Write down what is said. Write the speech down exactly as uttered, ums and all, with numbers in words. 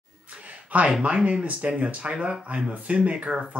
Hi, my name is Daniel Tyler. I'm a filmmaker.